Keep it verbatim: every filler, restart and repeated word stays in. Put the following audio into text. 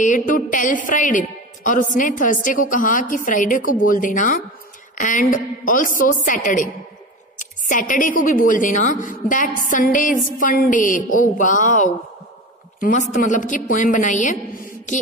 To tell Friday, और उसने Thursday को कहा कि फ्राइडे को बोल देना, and also Saturday, Saturday को भी बोल देना, that Sunday is fun day. Oh wow, मस्त, मतलब कि पोएम बनाई है। कि।